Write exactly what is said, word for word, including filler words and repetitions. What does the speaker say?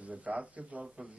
ज़कात के तौर पर।